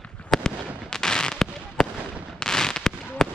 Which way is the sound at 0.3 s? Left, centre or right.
Centre.